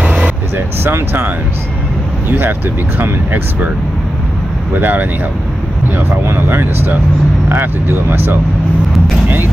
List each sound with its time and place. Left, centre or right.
0.0 s vehicle: right
0.6 s speech: right
2.3 s speech: right
4.7 s speech: right